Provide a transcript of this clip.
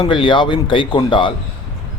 யாவையும் கை கொண்டால்.